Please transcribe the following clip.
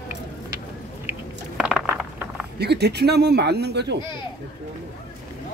이거 대추나무 맞는 거죠? 네.